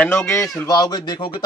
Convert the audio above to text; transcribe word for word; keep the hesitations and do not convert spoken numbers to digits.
पहनोगे, सिलवाओगे, देखोगे।